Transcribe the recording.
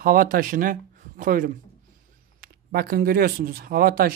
Hava taşını koydum. Bakın görüyorsunuz, hava taşı.